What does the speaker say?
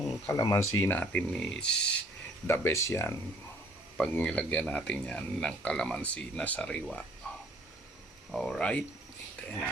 Kalamansi natin is the best yan. Pag nilagyan natin yan ng kalamansi na sariwa. Alright. Hintayin.